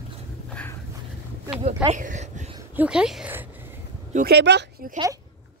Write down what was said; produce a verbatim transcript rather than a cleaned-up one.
You, you okay? You okay? You okay, bro? You okay?